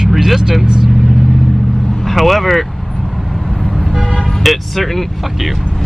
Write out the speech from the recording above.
Resistance. However, it's certain, fuck you.